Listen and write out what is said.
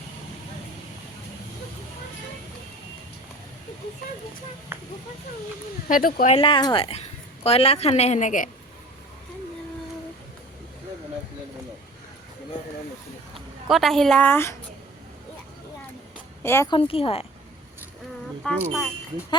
সেইটো কয়লা হয়, কয়লা খানে সেনেকে। ক'ত আহিলা? এখন কি হয়?